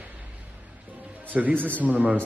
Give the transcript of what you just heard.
So these are some of the most